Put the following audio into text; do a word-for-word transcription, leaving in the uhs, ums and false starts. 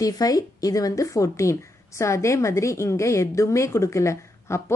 Five, இது வந்து fourteen. So அதே மாதிரி இங்கே எதுவுமே கொடுக்கல. அப்போ.